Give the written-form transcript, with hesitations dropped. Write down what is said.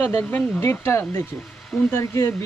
দেখবেন ডেটটা দেখে কোন তারিখে।